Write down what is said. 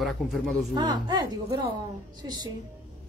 Avrà confermato su. Ah, dico però, sì.